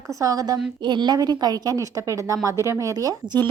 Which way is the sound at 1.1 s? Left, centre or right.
Right.